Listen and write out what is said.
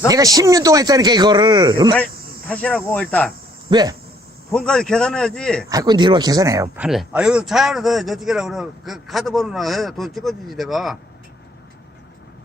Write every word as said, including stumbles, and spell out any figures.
내가 십 년 동안 했다니까 이거를. 얼마- 타, 타시라고 일단. 왜? 돈 가지고 계산해야지. 아, 그건 내려와 계산해요. 빨리. 아, 여기서 차 안에서 저쪽이라 그래. 그 카드 번호나 해. 돈 찍어주지 내가.